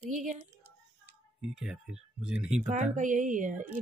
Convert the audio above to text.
ये क्या है? ये क्या है फिर? मुझे नहीं पता। कान का यही है। ये।